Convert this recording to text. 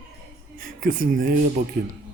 Kızım nereye bakıyorsun?